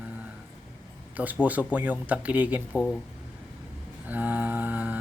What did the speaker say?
Taos puso po yung tangkilikin po.